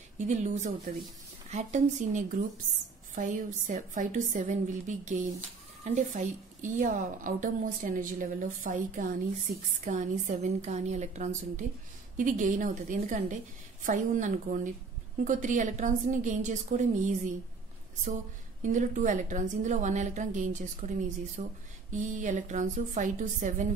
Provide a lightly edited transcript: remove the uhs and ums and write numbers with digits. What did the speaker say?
ఇది లూజ్ అవుతుంది. Atoms in a groups 5 to 7 will be gain. అంటే 5 ఈ outer most energy లెవెల్లో 5 కానీ 6 కానీ 7 కానీ ఎలక్ట్రాన్స్ ఉంటే ఇది గెయిన్ అవుతుంది. ఎందుకంటే 5 ఉందనుకోండి, ఇంకో 3 ఎలక్ట్రాన్స్ని గెయిన్ చేసుకోవడం ఈజీ. సో ఇందులో 2 ఎలక్ట్రాన్స్, ఇందులో 1 ఎలక్ట్రాన్ గెయిన్ చేసుకోవడం ఈజీ. సో ఈ electrons 5 to 7.